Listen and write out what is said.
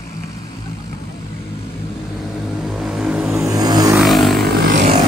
(no speech)